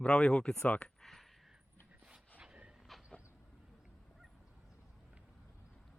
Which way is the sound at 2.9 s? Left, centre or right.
Centre.